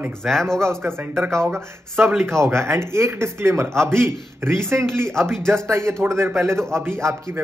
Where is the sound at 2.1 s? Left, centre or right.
Centre.